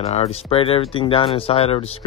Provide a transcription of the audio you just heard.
And I already sprayed everything down inside. I already